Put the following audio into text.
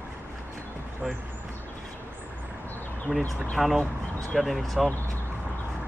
So coming into the panel, just getting it on.